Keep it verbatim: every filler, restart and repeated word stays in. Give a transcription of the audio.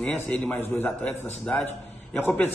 Ele mais dois atletas da cidade. E a competição